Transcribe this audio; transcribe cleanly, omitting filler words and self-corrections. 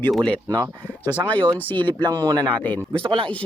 Ulit, no? So sa ngayon, silip lang muna natin. Gusto ko lang.